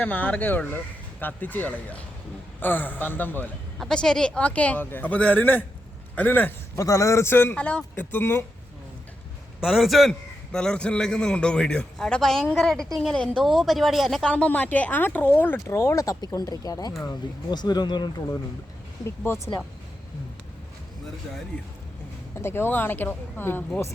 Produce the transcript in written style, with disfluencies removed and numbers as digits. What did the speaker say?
മാർഗമേ ഉള്ളൂ, കത്തിച്ച് കളയുക, പന്തം പോലെ. അപ്പൊ ശരി, ഓക്കെ. അപ്പൊ ദേ അലീനെ, അലീനെ, അപ്പൊ തലതെറിച്ചവൻ ഹലോ. എത്തുന്നു. തലതെറിച്ചവൻ, തലതെറിച്ചവനിലേക്ക് ഒന്ന് കൊണ്ടുപോകും വീഡിയോ. അവിടെ ഭയങ്കര എഡിറ്റിങ്ങിൽ എന്തോ പരിപാടി. എന്നെ കാണുമ്പോൾ മാറ്റിയേ. ആ ട്രോള് തപ്പിക്കൊണ്ടിരിക്കുകയാണേ. ബിഗ് ബോസ് വരുമെന്ന് പറഞ്ഞിട്ടുള്ളവനുണ്ട്. ബിഗ് ബോസിലോ എന്തൊക്കെയോ കാണിക്കണോ. ആ. Big boss.